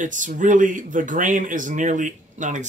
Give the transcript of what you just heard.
It's really, the grain is nearly non-existent.